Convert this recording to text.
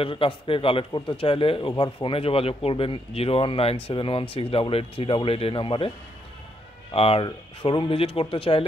কাছ থেকে কালেক্ট করতে চাইলে ওভার ফোনে যোগাযোগ করবেন 01971688388 এই নাম্বারে। আর শোরুম ভিজিট করতে চাইলে।